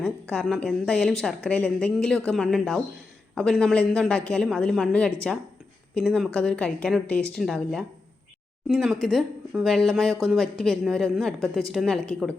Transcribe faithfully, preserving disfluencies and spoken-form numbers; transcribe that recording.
കാരണം എന്തായാലും ശർക്കരയിൽ എന്തെങ്കിലുമൊക്കെ മണ്ണുണ്ടാവും. അപ്പോൾ നമ്മൾ എന്തുണ്ടാക്കിയാലും അതിൽ മണ്ണ് കടിച്ചാൽ പിന്നെ നമുക്കതൊരു കഴിക്കാനൊരു ടേസ്റ്റ് ഉണ്ടാവില്ല. ഇനി നമുക്കിത് വെള്ളമയമൊക്കെ ഒന്ന് വറ്റി വരുന്നവരെ ഒന്ന് അടുപ്പത്ത് വെച്ചിട്ടൊന്ന് ഇളക്കി കൊടുക്കാം.